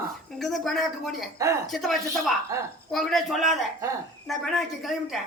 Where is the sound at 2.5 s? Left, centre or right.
Centre.